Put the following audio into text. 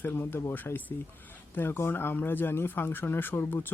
মধ্যে বসাইছি। তো এখন আমরা জানি ফাংশনের সর্বোচ্চ।